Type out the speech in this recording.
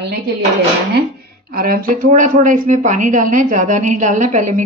डालने के लिए लेना है आराम से, थोड़ा थोड़ा इसमें पानी डालना है, ज़्यादा नहीं डालना है। पहले।